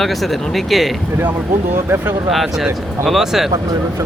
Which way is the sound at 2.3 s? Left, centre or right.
Centre.